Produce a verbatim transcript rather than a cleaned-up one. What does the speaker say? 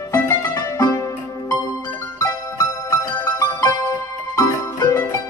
(no speech)